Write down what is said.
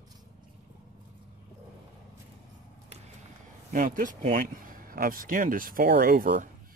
Now at this point, I've skinned as far over